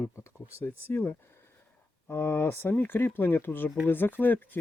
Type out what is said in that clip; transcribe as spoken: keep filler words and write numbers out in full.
Випадку все ціле. А самі кріплення тут вже були заклепки.